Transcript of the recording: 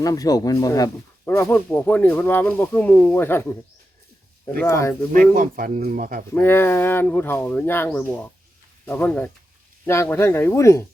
นำโชคแมันบ่ครับ เพิ่นว่าโพ่นปลวกโพ่นนี่เพิ่นว่ามันบ่คือหมู่ว่าซั่นเพิ่นว่าให้ไปเบิ่ง ในความฝันมันมาครับ แม่นผู้เฒ่าย่างไปบอก แล้วเพิ่นก็ย่างไปทางไหนวุนี่